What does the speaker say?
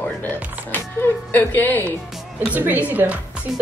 Ordered it. So. Okay. It's super easy though.